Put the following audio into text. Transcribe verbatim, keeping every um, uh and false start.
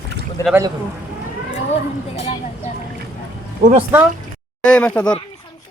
উঠস না। এই মাছটা ধর।